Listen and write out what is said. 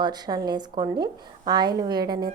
వర్షాలు వేసుకోండి. ఆయిల్ వేడనే.